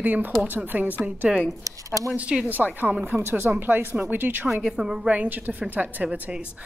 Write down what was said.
Important things need doing. And when students like Carmen come to us on placement, we do try and give them a range of different activities.